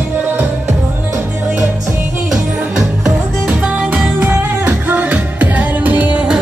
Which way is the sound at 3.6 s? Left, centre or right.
Centre.